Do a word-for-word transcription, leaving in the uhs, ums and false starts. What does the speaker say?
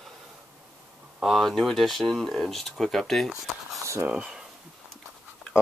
Uh, new edition and just a quick update. So.